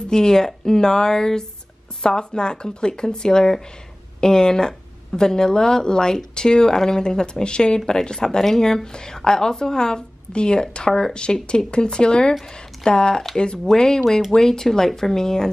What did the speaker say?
The NARS Soft Matte Complete Concealer in Vanilla Light 2. I don't even think that's my shade, but I just have that in here. I also have the Tarte Shape Tape Concealer that is way, way, way too light for me. And